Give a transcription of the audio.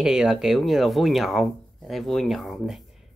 Thì là kiểu như là vui nhộn, đây vui nhộn này.